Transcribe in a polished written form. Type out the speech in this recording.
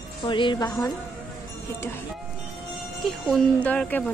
হৰিৰ বাহন সেইটো কি সুন্দৰকে।